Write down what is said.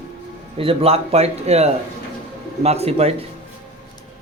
এই যে black pint, Maksi pint.